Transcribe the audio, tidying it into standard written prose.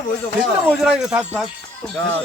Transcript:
제대로 보여주라 이거 다. 자.